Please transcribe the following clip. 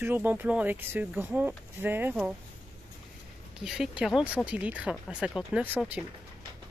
Toujours bon plan avec ce grand verre qui fait 40 centilitres à 59 centimes.